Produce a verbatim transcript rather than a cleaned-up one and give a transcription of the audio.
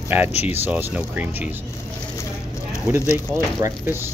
Add cheese sauce, no cream cheese. What did they call it? Breakfast?